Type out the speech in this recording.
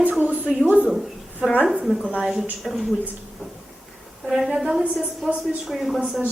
Радянського Союзу Франц Миколайович Рогульський. Переглядалися з посмішкою пасажири.